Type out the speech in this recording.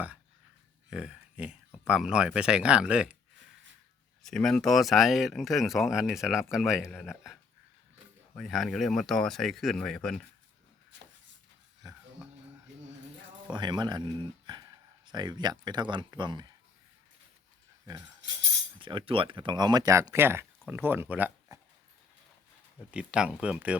เออ นี่เอาปั๊มน้อยไปใช้งานเลย สิแม่นต่อสายทั้งเทิงสองอันนี่สลับกันไว้แล้วล่ะ บริหารก็เลยมาต่อใส่คืนไว้เพิ่น พอให้มันอันใส่เวียกไปเท่าก่อนช่วงนี้ เออ จะเอาจวดก็ต้องเอามาจากแพคอนโทรลพุ้นละ ติดตั้งเพิ่มเติม